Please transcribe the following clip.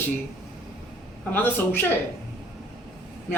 हा माझा संशय आहे. मी.